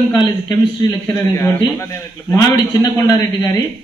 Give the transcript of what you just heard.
College chemistry lecturer అయినటువంటి మామిడి చిన్నకొండారెడ్డి గారి.